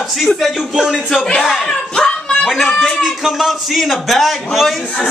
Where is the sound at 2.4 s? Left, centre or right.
Centre.